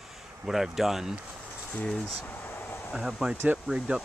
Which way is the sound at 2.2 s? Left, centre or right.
Left.